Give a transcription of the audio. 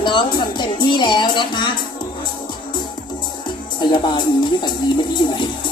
น้องทำเต็มที่แล้วนะคะ พยาบาลวิสัญญีเมื่อกี้อยู่ไหน?